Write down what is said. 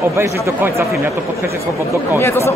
Obejrzeć do końca film, ja to podkreślę słowo do końca. Nie, to są.